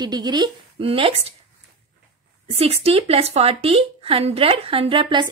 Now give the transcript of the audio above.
Degree. Next 60 plus 40, 100, 100 plus